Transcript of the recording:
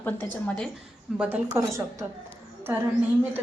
आपण त्याच्यामध्ये बदल करू शकतो. तर नेहमी.